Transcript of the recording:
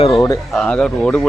Road ആകെ road.